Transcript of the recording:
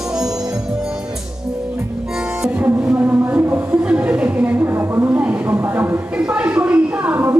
Camino a lo malevo, que me muevo con un aire comparón. Que parezco Leguizamo.